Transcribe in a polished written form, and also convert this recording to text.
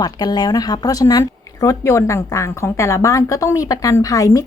วัดกันแล้วนะคะ เพราะฉะนั้นรถยนต์ต่างๆ ของแต่ละบ้านก็ต้องมีประกันภัยมิ